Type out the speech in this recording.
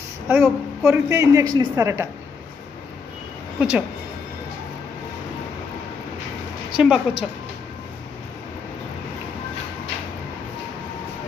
అది కొరికితే ఇంజెక్షన్ ఇస్తారట. కూర్చో సింబా, కూర్చో.